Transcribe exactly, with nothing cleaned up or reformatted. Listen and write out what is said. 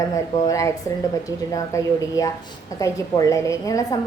ഇപ്പോൾ ആക്സിഡൻറ്റ് പറ്റിയിട്ടുണ്ടാകും, കൈ ഒടിയുക, കൈക്ക് പൊള്ളൽ, ഇങ്ങനെയുള്ള സംഭവം.